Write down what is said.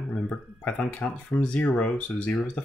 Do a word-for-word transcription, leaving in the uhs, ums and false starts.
Remember, Python counts from zero, so zero is the